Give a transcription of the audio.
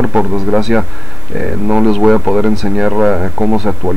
Por desgracia, no les voy a poder enseñar cómo se actualiza.